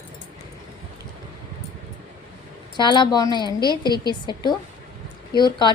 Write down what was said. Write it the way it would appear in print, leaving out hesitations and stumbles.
చాలా బాగున్నాయండి 3 piece set, pure cotton.